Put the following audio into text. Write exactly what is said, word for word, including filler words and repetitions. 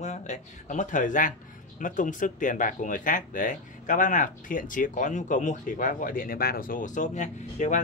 Đấy, nó mất thời gian, mất công sức tiền bạc của người khác. Đấy, các bác nào thiện chí có nhu cầu mua thì các bác gọi điện đến ba đầu số của shop nhé. Thì các bác.